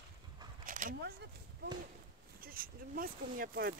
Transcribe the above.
А можно чуть-чуть, маска у меня падает.